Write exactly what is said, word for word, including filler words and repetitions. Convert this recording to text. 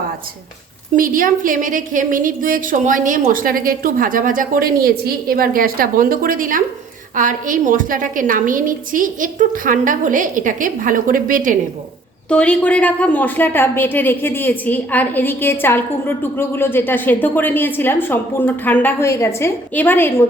আছে। মিডিয়াম ফ্লেমে রেখে মিনিট দুয়েক সময় নিয়ে মশলাটাকে একটু ভাজা ভাজা করে নিয়েছি। এবার গ্যাসটা বন্ধ করে দিলাম আর এই মশলাটাকে নামিয়ে নিচ্ছি। একটু ঠান্ডা হলে এটাকে ভালো করে বেটে নেব। তৈরি করে রাখা মশলাটা বেটে রেখে দিয়েছি। আর এদিকে চাল কুমড়োর টুকরোগুলো যেটা সেদ্ধ করে নিয়েছিলাম সম্পূর্ণ ঠান্ডা হয়ে গেছে। এবার এর মধ্যে